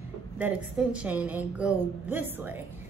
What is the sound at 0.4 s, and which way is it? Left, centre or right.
A woman's voice, centre.